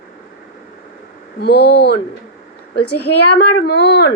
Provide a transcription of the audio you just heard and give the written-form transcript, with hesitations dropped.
মন বলছে, হে আমার মন।